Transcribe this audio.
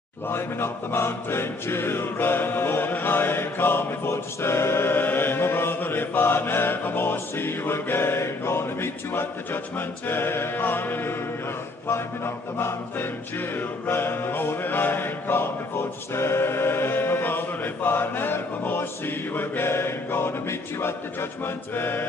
Climbing up the mountain, children, the Lord and I ain't coming for to stay. My brother, if I never more see you again, gonna meet you at the judgment day. Hallelujah. Climbing up the mountain, children, the Lord and I ain't coming for to stay. My brother, if I never more see you again, gonna meet you at the judgment day.